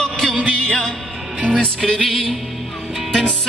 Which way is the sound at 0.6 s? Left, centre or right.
Centre.